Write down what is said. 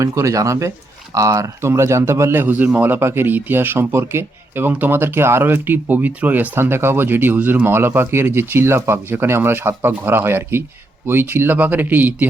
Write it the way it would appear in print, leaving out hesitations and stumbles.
করে জানাবে। আর তোমরা জানতে পারলে হুজুর মাওলা পাকের ইতিহাস সম্পর্কে, এবং তোমাদেরকে আরও একটি পবিত্র স্থান দেখাবো, যেটি হুজুর মাওলা পাকের যে চিল্লা পাক, যেখানে আমরা সাত পাক ঘোরা হয় আর কি, ওই চিল্লা পাকের একটি ইতিহাস।